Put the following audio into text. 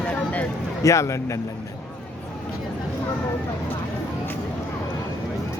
London. Yeah, London, London.